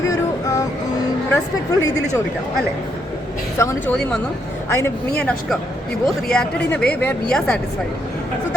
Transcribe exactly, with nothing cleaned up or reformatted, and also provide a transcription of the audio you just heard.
ഒരു റെസ്പെക്ട്ഫുൾ രീതിയിൽ ചോദിക്കാം, അല്ലേ? സോ അങ്ങനെ ചോദ്യം വന്നു. അതിന് me and Ashkar, we both reacted in a way where we are satisfied. So.